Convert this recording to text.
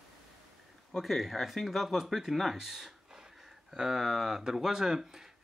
Okay, I think that was pretty nice. There was a